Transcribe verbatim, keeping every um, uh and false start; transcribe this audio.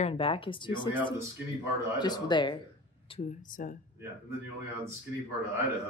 And back is two You only have the sixty? skinny part of Idaho. Just there. Two, so. Yeah, and then you only have the skinny part of Idaho.